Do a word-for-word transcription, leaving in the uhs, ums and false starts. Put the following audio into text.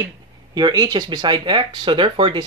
Your h is beside x, so therefore this